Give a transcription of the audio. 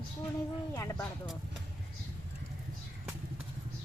కూనిಗೂ ఎండబడదు.